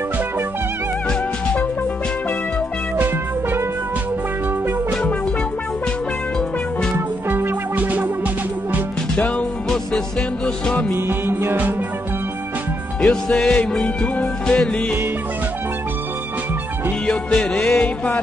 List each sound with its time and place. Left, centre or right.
3.0 s music: right
7.2 s music: right
9.1 s music: centre
11.0 s music: right
13.0 s music: centre
17.0 s music: centre